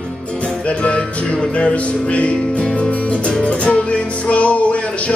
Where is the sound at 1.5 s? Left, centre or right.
Left.